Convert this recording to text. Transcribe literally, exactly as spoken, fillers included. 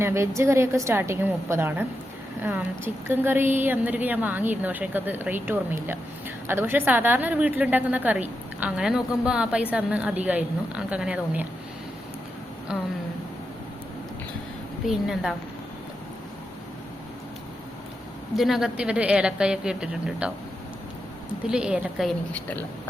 Veg കറിയൊക്കെ starting മുപ്പതാണ്. Chicken കറി അന്നൊരിക്കൽ ഞാൻ വാങ്ങിയിരുന്നു, പക്ഷേ എനിക്കത് റേറ്റ് ഓർമ്മയില്ല. അത് പക്ഷേ സാധാരണ ഒരു വീട്ടിലുണ്ടാക്കുന്ന കറി അങ്ങനെ നോക്കുമ്പോൾ ആ പൈസ അന്ന് അധികമായിരുന്നു, എനിക്കങ്ങനെ തോന്നിയ. പിന്നെന്താ, ഇതിനകത്ത് ഇവർ ഏലക്കായൊക്കെ ഇട്ടിട്ടുണ്ട് കേട്ടോ. ഇതിൽ ഏലക്കായ എനിക്കിഷ്ടമല്ല.